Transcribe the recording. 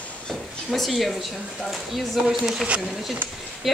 Мосієвича, так, із заочної частини. Значить, я